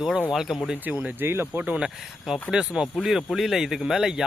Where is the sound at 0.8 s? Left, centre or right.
Right.